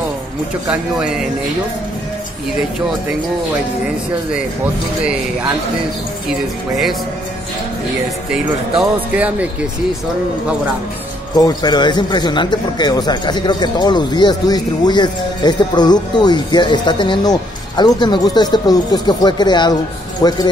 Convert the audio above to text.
Mucho cambio en ellos y de hecho tengo evidencias de fotos de antes y después y los resultados, créanme que sí son favorables. Coach, pero es impresionante porque, o sea, casi creo que todos los días tú distribuyes este producto y está teniendo algo que me gusta de este producto es que fue creado.